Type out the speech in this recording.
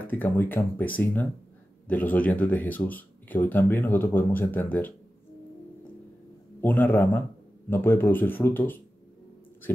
Práctica muy campesina de los oyentes de Jesús y que hoy también nosotros podemos entender. Una rama no puede producir frutos si